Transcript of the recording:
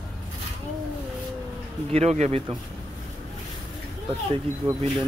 गिरोगे अभी तुम। पत्ते की गोभी लेने।